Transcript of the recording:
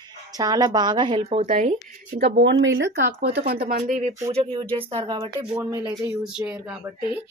చాలా బాగా హెల్ప్ అవుతాయి. ఇంకా బోన్ మీల్ కాకపోతే కొంతమంది ఇవి పూజకు యూజ్ చేస్తారు కాబట్టి బోన్ మీల్ అయితే యూజ్ చేయరు కాబట్టి.